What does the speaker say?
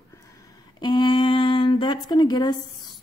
And that's going to get us